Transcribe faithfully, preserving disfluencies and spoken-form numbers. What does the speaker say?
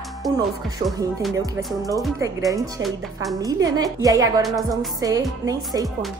O novo cachorrinho, entendeu? Que vai ser o novo integrante aí da família, né? E aí agora nós vamos ser, nem sei quanto.